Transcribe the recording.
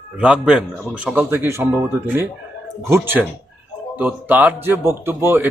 রাখবেন এবং সকাল থেকেই সম্ভবত তিনি ঘুরছেন। তো তার যে বক্তব্য।